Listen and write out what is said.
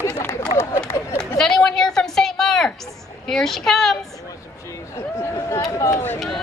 Is anyone here from St. Mark's? Here she comes.